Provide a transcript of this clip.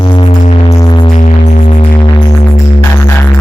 (no speech)